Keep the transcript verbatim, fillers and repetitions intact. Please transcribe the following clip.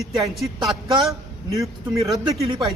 त्यांची तात्काळ नियुक्ती तुम्ही रद्द केली पाहिजे.